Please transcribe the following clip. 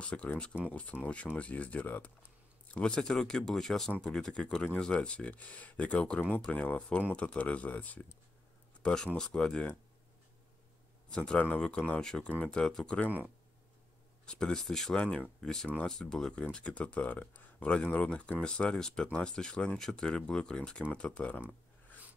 Всекримському установчому з'їзді рад. 20-ті роки були часом політики коренізації, яка в Криму прийняла форму татаризації. В першому складі Центрального виконавчого комітету Криму з 50 членів 18 були кримські татари. В Раді народних комісарів з 15 членів 4 були кримськими татарами.